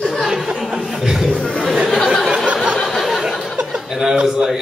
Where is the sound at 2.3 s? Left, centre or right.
Right.